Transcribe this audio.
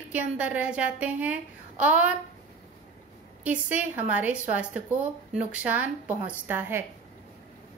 के अंदर रह जाते हैं और इससे हमारे स्वास्थ्य को नुकसान पहुंचता है।